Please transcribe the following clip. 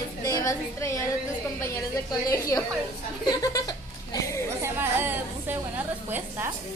Te vas a extrañar a tus compañeros de colegio. O sea, puse buena respuesta.